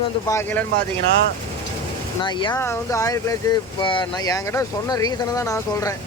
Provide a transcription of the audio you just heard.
வந்து பார்க்கலன்னு பார்த்தீங்கன்னா, நான் ஏன் வந்து ஆயில் கிளச்சு இப்போ நான் என்கிட்ட சொன்ன ரீசனை தான் நான் சொல்கிறேன்.